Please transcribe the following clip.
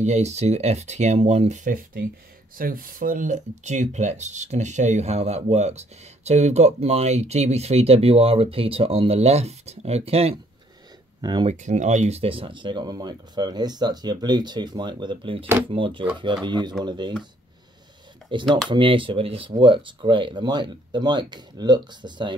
Yaesu FTM150. So full duplex, just going to show you how that works. So we've got my GB3WR repeater on the left, okay. And we can, I use this actually, I got my microphone here. This is actually a Bluetooth mic with a Bluetooth module if you ever use one of these. It's not from Yaesu, but it just works great. The mic looks the same.